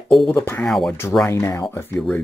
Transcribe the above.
All the power drain out of your router.